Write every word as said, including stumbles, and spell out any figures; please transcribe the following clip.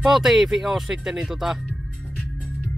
Spotify oo sitten, niin tota.